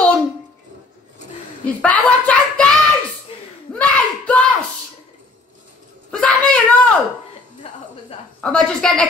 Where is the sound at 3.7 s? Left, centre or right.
Centre.